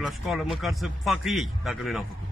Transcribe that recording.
La școală, măcar să facă ei, dacă noi n-am făcut.